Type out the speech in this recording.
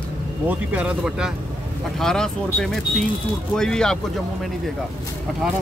बहुत ही प्यारा दुपट्टा है। 1800 रुपये में 3 सूट कोई भी आपको जम्मू में नहीं देगा। 18।